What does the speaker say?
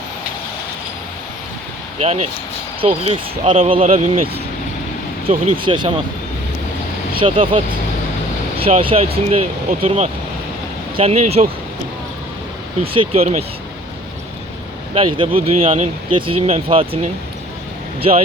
Yani çok lüks arabalara binmek, çok lüks yaşamak, şatafat, şaşa içinde oturmak, kendini çok yüksek görmek. Belki de bu dünyanın geçici menfaatinin caiz.